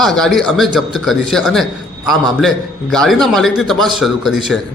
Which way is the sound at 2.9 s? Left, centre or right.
Centre.